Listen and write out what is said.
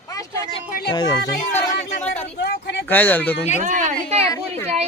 काय झालं? काय झालं तुमचं?